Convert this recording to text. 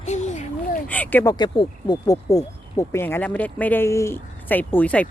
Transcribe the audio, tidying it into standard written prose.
เต็มหลังเลย แกบอกแกปลูกปลูกปลูกปลูกปลูกไปอย่างนั้นแล้วไม่ได้ใส่ปุ๋ยใส่